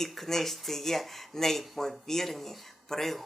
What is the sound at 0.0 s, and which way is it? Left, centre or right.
Speech, centre.